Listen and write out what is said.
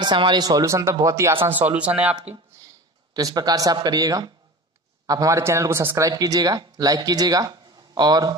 से हमारे सॉल्यूशन था, बहुत ही आसान सॉल्यूशन है आपके। तो इस प्रकार से आप करिएगा। आप हमारे चैनल को सब्सक्राइब कीजिएगा, लाइक कीजिएगा और।